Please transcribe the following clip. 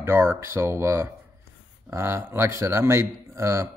Dark. So, like I said, I may